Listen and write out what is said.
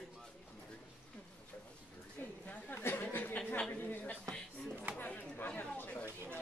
How are you?